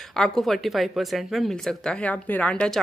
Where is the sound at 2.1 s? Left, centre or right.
Left.